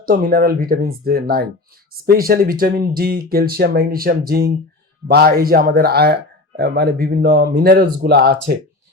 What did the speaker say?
Mineral vitamins নাই, specially vitamin D, calcium, magnesium, zinc বা এই যে আমাদের মানে বিভিন্ন মিনারেলসগুলো আছে।